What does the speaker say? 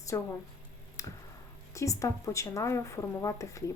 З цього тіста починаю формувати хліб.